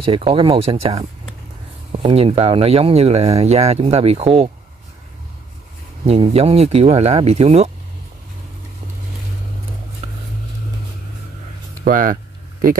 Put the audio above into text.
Sẽ có cái màu xanh sạm. Con nhìn vào nó giống như là da chúng ta bị khô, nhìn giống như kiểu là lá bị thiếu nước. Và cái